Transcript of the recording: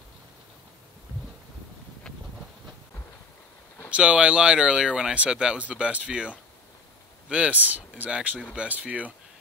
So I lied earlier when I said that was the best view. This is actually the best view.